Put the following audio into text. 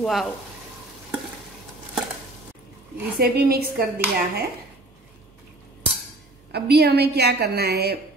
Wow, इसे भी mix कर दिया है। अभी हमें क्या करना है,